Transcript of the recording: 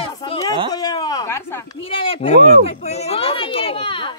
Casamiento lleva. Garza. Mire, pero el pollo de verdad se quiere.